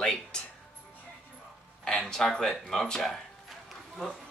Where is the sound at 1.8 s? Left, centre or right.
Centre.